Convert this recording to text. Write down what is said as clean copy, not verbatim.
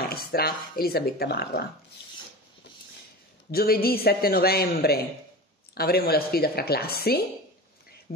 Maestra Elisabetta Barra. Giovedì 7 novembre avremo la sfida fra classi.